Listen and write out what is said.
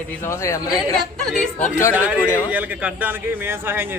ఈ సంవత్సరం అందరూ ఇక్కడ ఒక చోట కూడాము. వీళ్ళకి కట్టడానికి మేము సహాయం.